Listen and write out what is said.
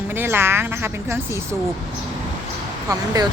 ไม่ได้ล้างนะคะ เป็นเครื่อง4สูบ ความเร็ว